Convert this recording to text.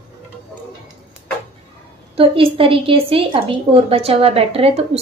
तो इस तरीके से अभी और बचा हुआ बैटर है तो।